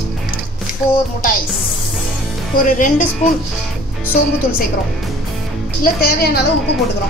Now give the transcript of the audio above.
4 முட்டாய்ஸ். ஒரு 2 ஸ்பூன் சோம்புத்தூள் சேர்க்குறோம். இல்லை தேவையான அளவு உப்பு போட்டுக்கிறோம்.